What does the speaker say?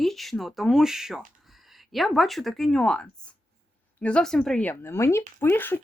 Тому що я бачу такий нюанс. Не зовсім приємний. Мені пишуть.